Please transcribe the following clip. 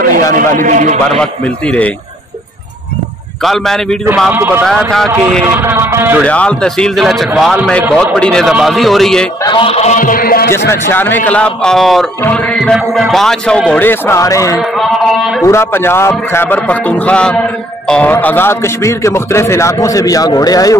नई आने वाली वीडियो बर वक्त मिलती रहे। कल मैंने वीडियो में आपको बताया था कि डुडियाल तहसील ज़िला चकवाल में एक बहुत बड़ी नेज़ाबाजी हो रही है, जिसमें 96 क्लब और 500 घोड़े इसमें आ रहे हैं। पूरा पंजाब, खैबर पख्तूनख्वा और आज़ाद कश्मीर के मुख्तलिफ इलाकों से भी यहाँ घोड़े आए।